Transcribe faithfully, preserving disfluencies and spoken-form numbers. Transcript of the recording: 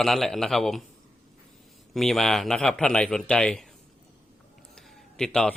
นั้นแหละนะครับผม มีมานะครับ ท่านไหนสนใจ ติดต่อ